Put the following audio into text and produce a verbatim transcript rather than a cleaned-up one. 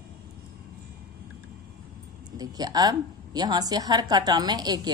देखिए अब यहाँ से हर कांटा में एक एक।